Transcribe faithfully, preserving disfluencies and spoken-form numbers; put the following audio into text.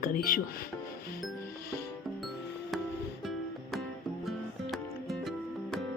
કરીશું.